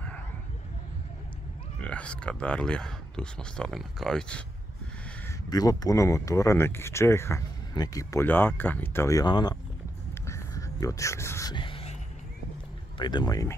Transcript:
Ja, Skadarlija, tu smo stali na kavicu. Bilo puno motora, nekih Čeha, nekih Poljaka, Italijana. I otišli su svi. Pa idemo i mi.